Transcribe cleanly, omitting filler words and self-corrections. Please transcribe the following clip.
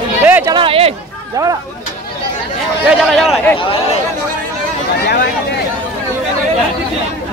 ए चला, ए जावा, ए चला, जावा, ए.